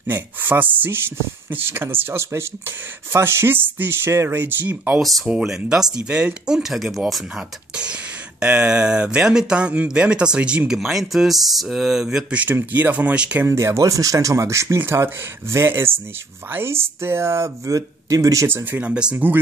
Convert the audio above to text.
Nee, ich kann das nicht aussprechen, faschistische Regime ausholen, das die Welt untergeworfen hat. Wer mit das Regime gemeint ist, wird bestimmt jeder von euch kennen, der Wolfenstein schon mal gespielt hat. Wer es nicht weiß, dem würde ich jetzt empfehlen, am besten Google.